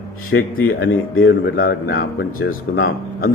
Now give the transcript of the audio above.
శక్తి అని దేవుని బిడ్డలారా జ్ఞాపకం చేసుకుందాం.